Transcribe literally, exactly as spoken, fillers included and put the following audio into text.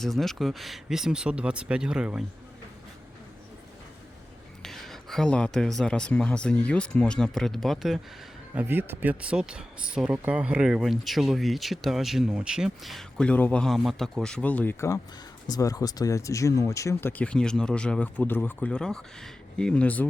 Зі знижкою вісімсот двадцять п'ять гривень. Халати зараз в магазині Юск можна придбати від п'ятсот сорока гривень. Чоловічі та жіночі. Кольорова гама також велика. Зверху стоять жіночі в таких ніжно-рожевих пудрових кольорах. І внизу